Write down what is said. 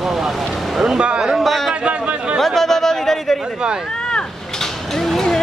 वरुण भाई, वरुण भाई, बस बस बस बस, इधर इधर इधर। भाई।